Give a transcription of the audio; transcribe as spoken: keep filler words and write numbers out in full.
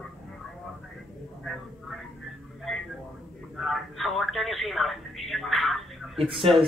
So what can you see now? It says.